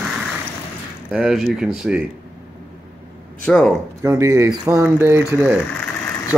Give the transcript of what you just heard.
As you can see. So, it's going to be a fun day today. So